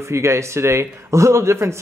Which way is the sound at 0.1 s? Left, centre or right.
Right.